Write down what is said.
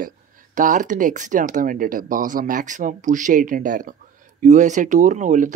താരത്തിന്റെ എക്സിറ്റ് നടത്താൻ വേണ്ടിയിട്ട് Barca maximum push ചെയ്തിട്ടുണ്ടായിരുന്നു. USA ടൂറിന് പോലും.